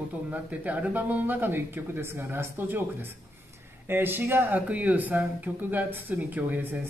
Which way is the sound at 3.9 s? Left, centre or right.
Right.